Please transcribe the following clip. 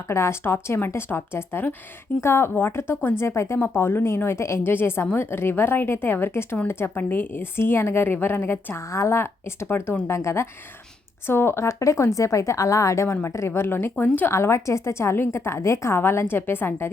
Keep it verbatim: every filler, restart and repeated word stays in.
అక్కడ స్టాప్ చేయమంటే స్టాప్ చేస్తారు. ఇంకా వాటర్తో కొంతసేపు అయితే మా పౌలు నేను అయితే ఎంజాయ్ చేసాము. రివర్ రైడ్ అయితే ఎవరికి ఇష్టం ఉండదు చెప్పండి. సీ అనగా రివర్ అనగా చాలా ఇష్టపడుతూ ఉంటాం కదా. సో అక్కడే కొంతసేపు అయితే అలా ఆడామన్నమాట రివర్లోని. కొంచెం అలవాటు చేస్తే చాలు, ఇంకా అదే కావాలని చెప్పేసి అంటది.